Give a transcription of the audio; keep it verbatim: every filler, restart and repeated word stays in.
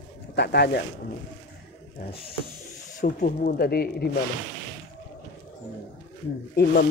Tak tanya kamu. Nah, subuhmu tadi di mana? Hmm. Imam.